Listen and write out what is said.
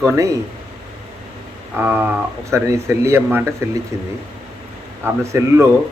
కొని ఒకసారి నీ సెల్ ఇయ్యమ్మా అంటే సెల్ ఇచ్చింది. ఆమె సెల్లో.